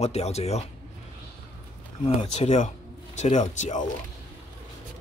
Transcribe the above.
我调者哦，看有切了，切了嚼无？